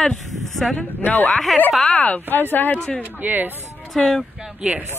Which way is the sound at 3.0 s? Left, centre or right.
Right.